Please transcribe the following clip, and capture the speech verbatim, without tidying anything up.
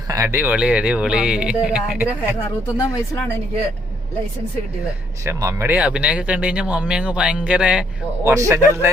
അടിപൊളി, അടിപൊളി. മമ്മിയുടെ ഒരു ആഗ്രഹമായിരുന്നു. അറുപത്തൊന്നാം വയസ്സിലാണ് എനിക്ക് ലൈസൻസ് കിട്ടിയത്. പക്ഷെ മമ്മിയുടെ അഭിനയമൊക്കെ കണ്ടു കഴിഞ്ഞാൽ മമ്മി അങ്ങ് ഭയങ്കര വർഷങ്ങളുടെ.